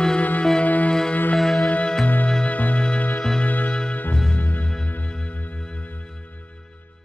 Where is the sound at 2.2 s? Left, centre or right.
Left.